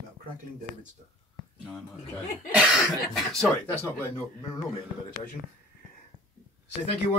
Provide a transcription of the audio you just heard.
Now, crackling David Stone. No, I'm okay. Sorry, that's not where normally end the meditation. So thank you.